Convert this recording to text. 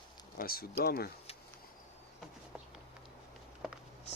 А сюди ми.